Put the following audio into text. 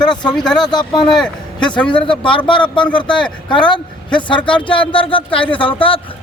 तर संविधानाचा अपमान आहे. हे संविधानाचा बार बार अपमान करताय, कारण हे सरकारच्या अंतर्गत कायदे चालवतात.